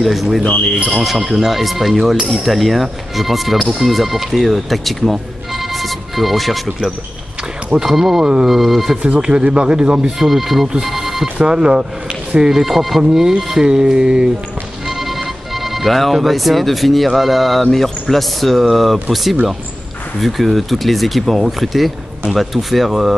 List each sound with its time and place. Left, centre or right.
0.0 s speech: centre
9.0 s speech: right
10.2 s speech: centre
10.9 s telephone bell ringing: centre
11.3 s speech: right
14.9 s speech: centre